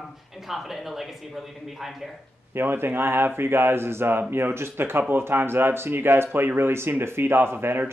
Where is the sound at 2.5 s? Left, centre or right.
Right.